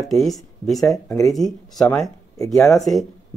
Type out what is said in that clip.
23, विषय अंग्रेजी, समय 11 से।